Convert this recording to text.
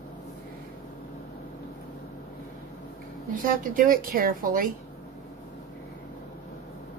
You just have to do it carefully.